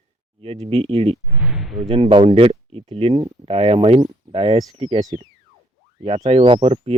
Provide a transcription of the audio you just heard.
HBED, hydrogen bounded ethylene diamine diacetic acid, याचाही वापर.